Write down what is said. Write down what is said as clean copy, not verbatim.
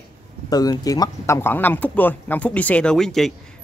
Từ chỉ mất tầm khoảng 5 phút thôi, 5 phút đi xe thôi quý anh chị.